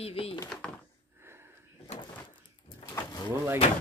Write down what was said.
TV. Look like.